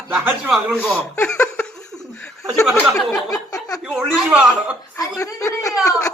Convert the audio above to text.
나 하지 마, 그런 거. 하지 말라고. 이거 올리지 마. 아니, 그래요.